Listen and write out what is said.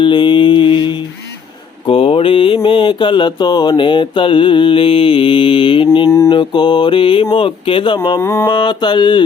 కోడి మేకలతోనే తల్లి నిన్ను కోరి మొక్కెదమమ్మ తల్లి.